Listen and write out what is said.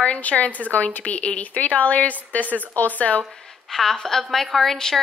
Car insurance is going to be $83. This is also half of my car insurance.